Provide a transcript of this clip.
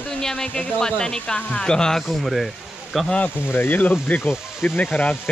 दुनिया में के पता नहीं कहाँ कहाँ घूम रहे, कहाँ घूम रहे ये लोग, देखो कितने खराब थे।